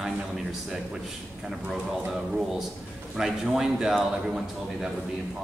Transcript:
Millimeters thick, which kind of broke all the rules. When I joined Dell, everyone told me that would be impossible.